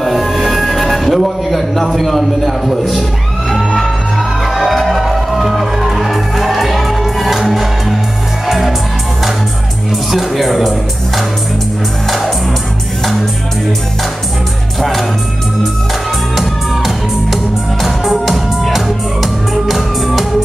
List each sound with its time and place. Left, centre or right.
0.0 s music: centre
10.1 s speech: centre
14.8 s music: centre
16.3 s music: centre